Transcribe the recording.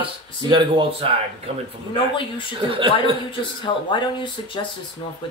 You got to go outside and come in from the back. You know what you should do? Why don't you just tell? Why don't you suggest this, Northwood?